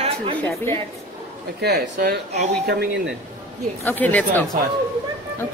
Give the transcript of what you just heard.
Too shabby. Okay, so are we coming in then? Yes. Okay, let's go. Inside. Okay.